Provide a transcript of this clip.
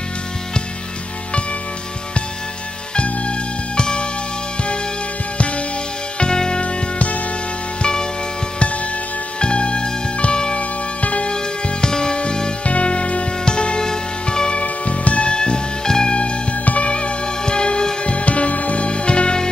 (no speech)